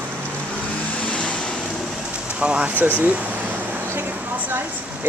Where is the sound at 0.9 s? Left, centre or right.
Left.